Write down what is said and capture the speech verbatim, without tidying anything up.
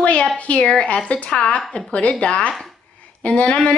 Way up here at the top and put a dot, and then I'm going